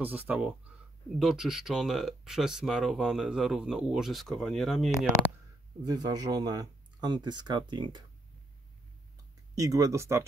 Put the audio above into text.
Zostało doczyszczone, przesmarowane, zarówno ułożyskowanie ramienia, wyważone, antyskating, igłę dostarcza.